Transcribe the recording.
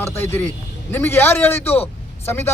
ಮಾಡ್ತಾ ಇದ್ದೀರಿ. ನಿಮಗೆ ಯಾರು ಹೇಳಿದ್ದು ಸಂವಿಧಾನ?